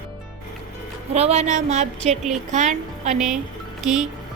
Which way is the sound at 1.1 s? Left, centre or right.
Right.